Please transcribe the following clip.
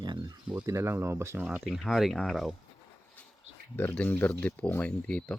Yan, buti na lang lumabas yung ating haring araw. Berdeng berde po ngayon dito.